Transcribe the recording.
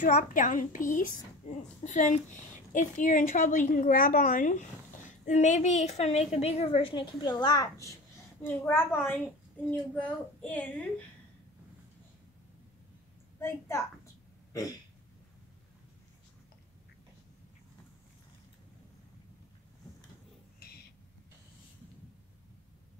Drop down piece. So then if you're in trouble, you can grab on. And maybe if I make a bigger version, it can be a latch. And you grab on and you go in like that.